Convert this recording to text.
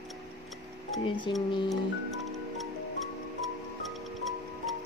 Bagian sini.